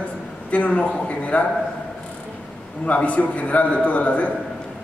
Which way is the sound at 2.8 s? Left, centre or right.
Left.